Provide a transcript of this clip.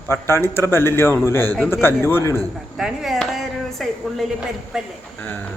പട്ടാണി ഇത്ര ബലമില്ല കാണൂലേ? ഇതെന്താ കല്ല് പോലെയാണ്. പട്ടാണി വേറെ ഒരു ഉള്ളില് പരിപ്പല്ലേ.